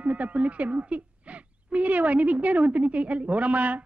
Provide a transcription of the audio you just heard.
తప్పుల్ని క్షమించి మీరే వాడిని విజ్ఞానవంతుని చేయాలి. అవునమ్మా.